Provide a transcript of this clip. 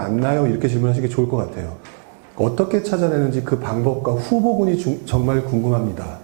맞나요? 이렇게 질문하시는 게 좋을 것 같아요. 어떻게 찾아내는지 그 방법과 후보군이 정말 궁금합니다.